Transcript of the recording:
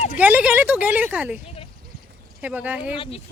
गेली गेली, तू गेली खाली. हे बघा, हे.